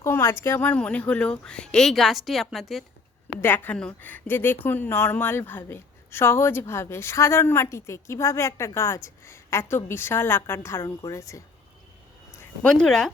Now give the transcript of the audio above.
আজকে আমার মনে হলো এই গাছটি আপনাদের দেখানোর, যে দেখুন নর্মালভাবে, সহজভাবে, সাধারণ মাটিতে কিভাবে একটা গাছ এত বিশাল আকার ধারণ করেছে। বন্ধুরা।